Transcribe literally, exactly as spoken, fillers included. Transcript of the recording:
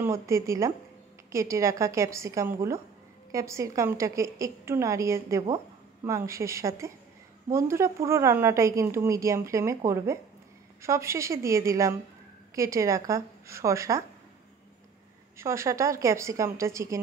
মধ্যে দিলাম কেটে রাখা ক্যাপসিকামগুলো। ক্যাপসিকামটাকে একটু নাড়িয়ে দেব মাংসের সাথে। বন্ধুরা, পুরো রান্নাটাই কিন্তু মিডিয়াম ফ্লেমে করবে। সবশেষে দিয়ে দিলাম কেটে রাখা শসা। শসাটা আর ক্যাপসিকামটা চিকেন।